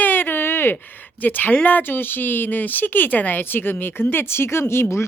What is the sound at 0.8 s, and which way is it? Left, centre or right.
Speech, left.